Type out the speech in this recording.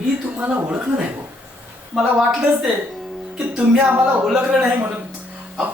मी तुम्हाला ओळखलं नाही हो. मला वाटलंच ते की तुम्ही आम्हाला ओळखलं नाही म्हणून.